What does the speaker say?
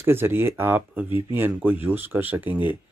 इसके ज़रिए आप VPN को यूज़ कर सकेंगे।